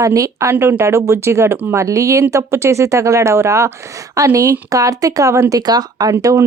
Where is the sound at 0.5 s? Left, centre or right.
Right.